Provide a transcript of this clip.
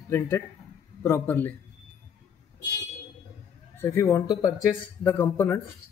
Printed properly. So if you want to purchase the components,